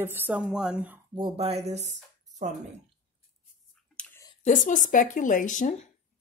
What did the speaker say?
If someone will buy this from me. This was speculation.